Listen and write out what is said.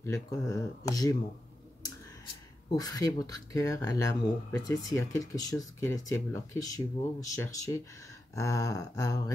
Le Gémeaux. Offrez votre cœur à l'amour. Peut-être s'il y a quelque chose qui était bloqué chez vous, vous cherchez à